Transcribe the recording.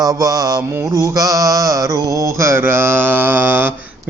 வா முருகா ரோஹரா.